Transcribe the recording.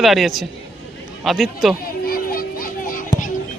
দাঁড়িয়েছে আদিত্য।